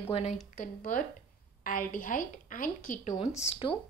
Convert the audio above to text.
Going to convert aldehyde and ketones to